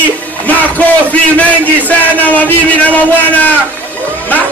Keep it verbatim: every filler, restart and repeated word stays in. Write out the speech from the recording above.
Makofi mengi sana mabibi na mabwana.